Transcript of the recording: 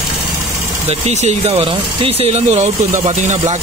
இந்த டிசிஐக்கு தான் வரும். டிசிஐலேருந்து ஒரு அவுட் வந்தால் பார்த்தீங்கன்னா பிளாக்.